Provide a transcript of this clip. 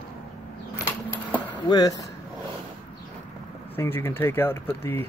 With things you can take out to put the